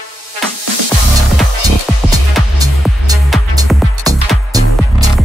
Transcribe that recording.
(no speech)